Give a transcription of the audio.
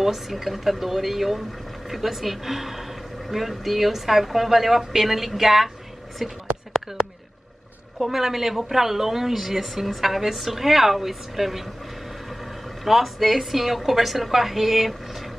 Doce, encantadora, e eu fico assim, meu Deus, sabe, como valeu a pena ligar isso aqui, essa câmera. Como ela me levou pra longe, assim, sabe? É surreal isso pra mim. Nossa, daí assim, eu conversando com a Rê,